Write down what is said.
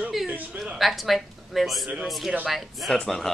Back to my mosquito bites. That's not hot.